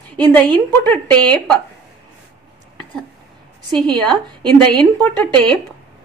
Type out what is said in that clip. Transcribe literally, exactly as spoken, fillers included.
In the input tape, see here, in the input tape.